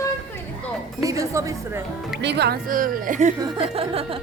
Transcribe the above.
리뷰 서비스래. 리뷰 안 쓸래.